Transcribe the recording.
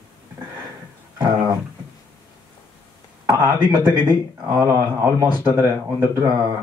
ಆದಿ ಮತ್ತೆ ನಿಧಿ ಆಲ್ಮೋಸ್ಟ್ ಅಂದ್ರೆ ಒಂದು.